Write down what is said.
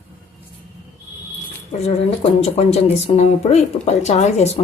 ఇప్పుడు చూడండి, కొంచెం కొంచెం తీసుకున్నాము. ఇప్పుడు పల్చాగా చేసుకుంటాం.